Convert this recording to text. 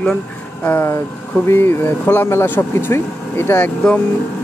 খুবই খোলামেলা সব কিছুই। এটা একদম।